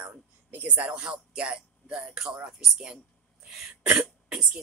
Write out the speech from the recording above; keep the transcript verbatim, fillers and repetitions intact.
because that'll help get the color off your skin. Excuse